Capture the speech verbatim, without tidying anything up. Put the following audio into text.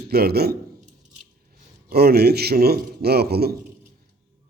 Lerden örneğin şunu ne yapalım?